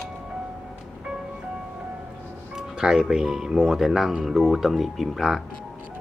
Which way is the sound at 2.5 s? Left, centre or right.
Centre.